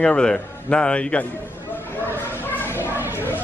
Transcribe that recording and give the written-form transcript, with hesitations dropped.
Over there. No, you got.